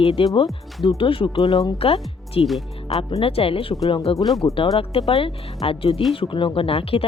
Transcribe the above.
দিয়ে দেব দুটো শুকনো লঙ্কা চিড়ে। আপনারা চাইলে শুকনো লঙ্কাগুলো গোটাও রাখতে পারেন, আর যদি শুকনো লঙ্কা না খেয়ে।